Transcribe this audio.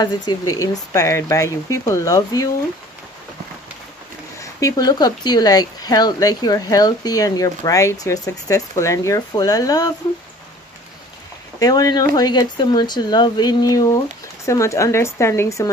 Positively inspired by you. People love you. People look up to you like health, like you're healthy and you're bright, you're successful and you're full of love. They want to know how you get so much love in you, so much understanding, so much.